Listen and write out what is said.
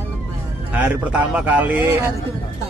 Hari pertama kali.